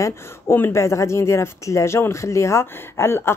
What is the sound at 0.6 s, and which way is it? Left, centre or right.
Speech, left.